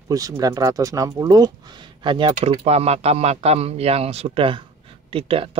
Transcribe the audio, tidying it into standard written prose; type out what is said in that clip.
1960 hanya berupa makam-makam yang sudah tidak